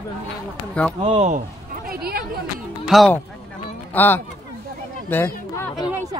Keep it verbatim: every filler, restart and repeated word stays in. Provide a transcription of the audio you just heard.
Oh. How? Ah. De.